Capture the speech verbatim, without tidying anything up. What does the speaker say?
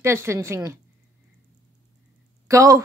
Distancing. Go.